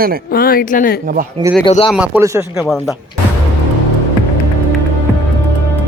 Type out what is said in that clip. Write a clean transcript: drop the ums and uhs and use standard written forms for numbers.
ఇట్లనే. ఇంక ఇది కదా మా పోలీస్ స్టేషన్కి పోదాం దా.